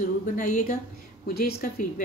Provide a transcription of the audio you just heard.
ज़रूर बनाइएगा, मुझे इसका फीडबैक।